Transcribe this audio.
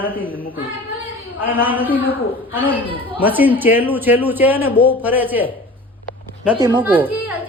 નથી મૂકવું. અરે ના, નથી મૂકવું. અને મશીન છેલ્લું છેલ્લું છે અને બહુ ફરે છે, નથી મૂકવું. નથી.